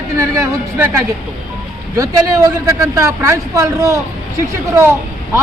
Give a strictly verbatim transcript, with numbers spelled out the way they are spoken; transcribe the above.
ವಿದ್ಯಾರ್ಥಿನಿಯರಿಗೆ ಒದಗಿಸಬೇಕಾಗಿತ್ತು. ಜೊತೆಯಲ್ಲಿ ಹೋಗಿರ್ತಕ್ಕಂಥ ಪ್ರಾಂಶುಪಾಲರು, ಶಿಕ್ಷಕರು.